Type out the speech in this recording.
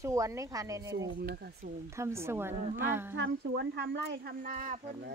สวนนี่ค่ะเนี่ย ซูมนะคะซูม ทำสวน มาทำสวนทำไร่ทำนาเพิ่น